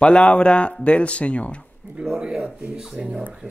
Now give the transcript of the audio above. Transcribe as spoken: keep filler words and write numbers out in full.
Palabra del Señor. Gloria a ti, Señor Jesús.